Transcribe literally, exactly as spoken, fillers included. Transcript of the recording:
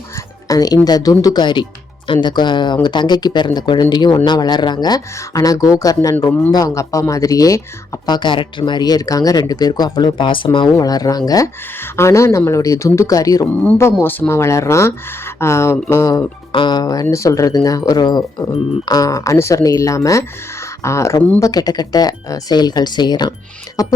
இந்த துந்துகாரி அந்த அவங்க தங்கைக்கு பிறந்த குழந்தையும் ஒன்றா வளர்றாங்க. ஆனால் கோகர்ணன் ரொம்ப அவங்க அப்பா மாதிரியே, அப்பா கேரக்டர் மாதிரியே இருக்காங்க. ரெண்டு பேருக்கும் அவ்வளோ பாசமாகவும் வளர்றாங்க. ஆனால் நம்மளுடைய துந்துகாரி ரொம்ப மோசமாக வளர்றான். என்ன சொல்கிறதுங்க, ஒரு அனுசரணை இல்லாமல் ரொம்ப கெட்ட கெட்ட செயல்கள் செய்கிறான். அப்போ.